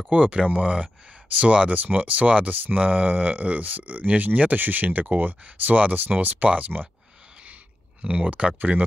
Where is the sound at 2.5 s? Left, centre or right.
Right.